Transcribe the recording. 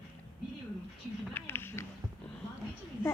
Biliyorum çünkü ben yaptım.